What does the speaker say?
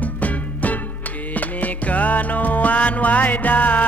Kini kenuan waida.